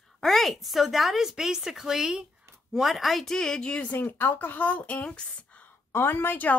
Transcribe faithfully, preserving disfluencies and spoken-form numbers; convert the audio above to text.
All right, so that is basically what I did using alcohol inks on my gel.